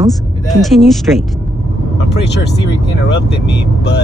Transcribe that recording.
Continue straight. I'm pretty sure Siri interrupted me, but